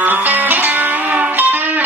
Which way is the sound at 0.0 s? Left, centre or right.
Right.